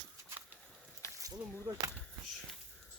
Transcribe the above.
Oğlum burada.